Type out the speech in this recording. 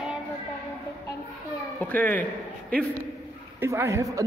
Have a power and feel. Okay, if I have a